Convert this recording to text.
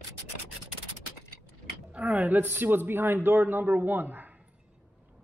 All right, let's see what's behind door number one.